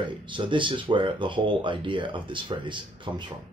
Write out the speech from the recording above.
So this is where the whole idea of this phrase comes from.